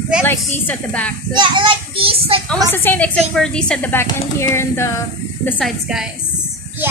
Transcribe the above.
Like these at the back. Yeah, like these, like almost the same except for these at the back and here in the sides, guys.